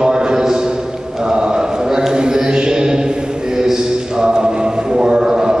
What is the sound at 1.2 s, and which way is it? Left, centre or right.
Mantra, centre.